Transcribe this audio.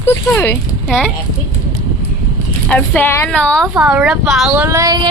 Biscuit খাবে? হ্যাঁ, আর fan of, আমরা পাগল হয়ে।